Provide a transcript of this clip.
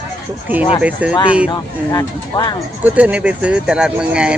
ทุกทีนี่ไปซื้อตี้ กว้างเนาะ ตลาดกว้าง กู้เตื้อนี่ไปซื้อตลาดเมืองงาย